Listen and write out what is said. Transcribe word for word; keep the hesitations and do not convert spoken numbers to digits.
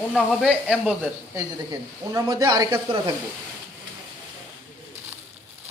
ওড়না হবে এমবোজের। এই যে দেখেন, ওনার মধ্যে আরেক কাজ করা থাকবে।